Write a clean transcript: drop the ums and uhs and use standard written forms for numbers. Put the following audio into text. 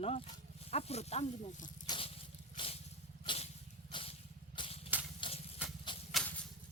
앞으로 당기면서.